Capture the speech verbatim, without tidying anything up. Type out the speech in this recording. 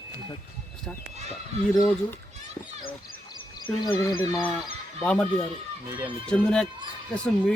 Start. ఈరోజు పిల్లలు మా బామర్ది గారు చందునాయక్ ప్లస్.